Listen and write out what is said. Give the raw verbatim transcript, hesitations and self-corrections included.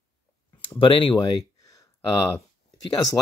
But anyway, uh, if you guys like